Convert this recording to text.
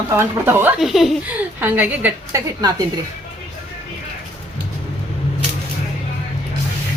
ಅಂಟ್ಬಿಡ್ತಾವ. ಹಾಗಾಗಿ ಗಟ್ಟಿಯಾಗಿ ಹಿಟ್ಟು ನಾತೀನಿ ರೀ.